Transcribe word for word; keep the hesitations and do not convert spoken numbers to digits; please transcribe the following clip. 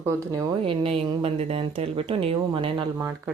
ನೀವು ಎಣ್ಣೆ ಹೆಂಗೆ ಬಂದಿದೆ ಅಂತ ಹೇಳ್ಬಿಟ್ಟು ನೀವು ಮನೆಯಲ್ಲಿ ಮಾಡ್ಕೊಂಡು.